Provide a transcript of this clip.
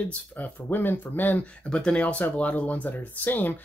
For women, for men, but then they also have a lot of the ones that are the same.